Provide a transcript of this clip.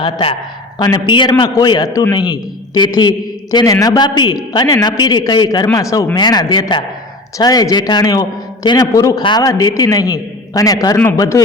હતા અને પિયરમાં કોઈ હતું નહીં, તેથી તેને નબાપી અને નપીરી કહી ઘરમાં સૌ મેણા દેતા. છ જેઠાણીઓ તેને પૂરું ખાવા દેતી નહીં અને ઘરનું બધું.